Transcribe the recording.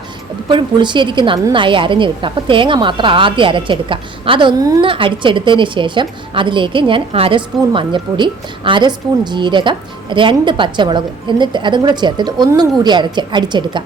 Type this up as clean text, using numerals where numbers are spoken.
എപ്പോഴും പുളിശ്ശേരിക്ക് നന്നായി അരഞ്ഞു കിട്ടണം. അപ്പോൾ തേങ്ങ മാത്രം ആദ്യം അരച്ചെടുക്കുക. അതൊന്ന് അടിച്ചെടുത്തതിന് ശേഷം അതിലേക്ക് ഞാൻ അര സ്പൂൺ മഞ്ഞൾപ്പൊടി, അര സ്പൂൺ ജീരകം, 2 പച്ചമുളക് എന്നിട്ട് അതും കൂടെ ചേർത്തിട്ട് ഒന്നും കൂടി അടിച്ചെടുക്കുക.